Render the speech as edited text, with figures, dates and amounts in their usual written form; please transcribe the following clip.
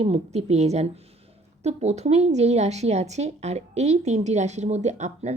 মুক্তি পেয়ে যান। তো প্রথমেই যেই রাশি আছে, আর এই তিনটি রাশির মধ্যে আপনার